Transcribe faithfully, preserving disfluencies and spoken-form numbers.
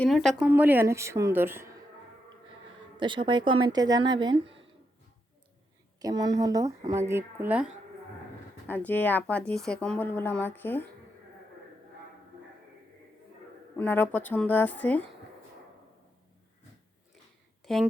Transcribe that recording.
তিনোটা কম্বলই অনেক সুন্দর। তো সবাই কমেন্টে জানাবেন কেমন হলো আমার গিফটগুলা। আর যে আপা দিয়েছে কম্বলগুলো আমাকে, ওনারও পছন্দ আছে। Thank.